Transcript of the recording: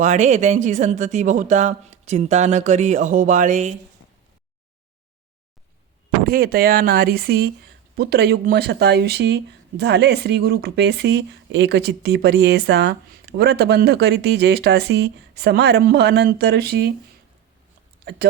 वाढे त्यांची संतती बहुता, चिंता न करी अहो बाळे. पुढे तया नारीसी पुत्रयुग्म शतायुषी, झाले श्रीगुरु कृपेसी एकचित्ती परियेसा. व्रतबंध करीती ज्येष्ठासी, समारंभ अनंतऋषी.